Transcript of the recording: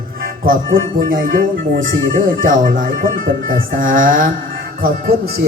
ขอบคุณผู้ใหญ่โยงหมู่สี่เด้อเจ้าหลายคนเป็นกษา ขอบคุณเสีย